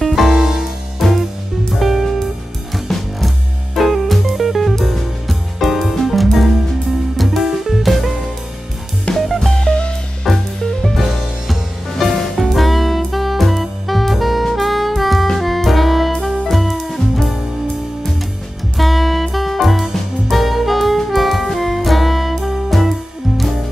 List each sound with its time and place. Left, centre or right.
0.0 s music: centre
0.4 s music: centre
1.7 s music: centre
9.2 s music: centre
9.5 s music: left
10.3 s music: centre
12.0 s music: centre
12.4 s music: centre
18.8 s music: centre